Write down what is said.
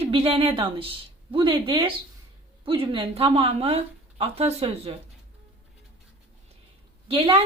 Bilene danış. Bu nedir? Bu cümlenin tamamı atasözü. Gelen